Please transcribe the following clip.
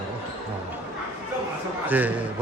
이제.